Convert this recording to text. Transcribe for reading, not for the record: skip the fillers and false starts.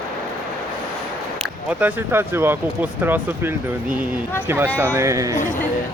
私たちはここストラスフィールドに来ましたね。